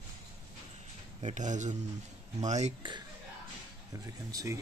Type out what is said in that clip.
It has a mic, if you can see.